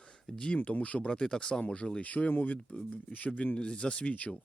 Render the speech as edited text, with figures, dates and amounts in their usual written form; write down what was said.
дім, тому що брати так само жили. Що йому щоб він засвідчив?